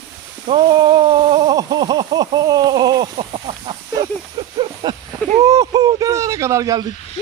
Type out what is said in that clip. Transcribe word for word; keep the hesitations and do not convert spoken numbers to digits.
Oo! Nerelere kadar geldik?